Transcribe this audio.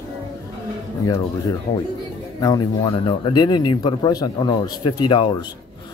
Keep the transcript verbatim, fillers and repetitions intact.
We got over here. Holy, I don't even want to know. I didn't even put a price on. Oh no, it's fifty dollars.